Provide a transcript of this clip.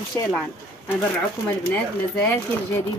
شيلان. نبرعكم البنات، مازال كاين الجديد.